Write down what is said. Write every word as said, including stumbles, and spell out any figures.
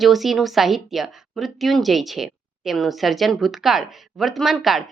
જોશીનું સાહિત્ય મૃત્યુંજય છે. તેમનું સર્જન ભૂતકાળ, વર્તમાનકાળ.